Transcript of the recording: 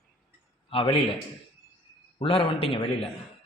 வெளியில் உள்ளார வந்துட்டீங்க. வெளியில்.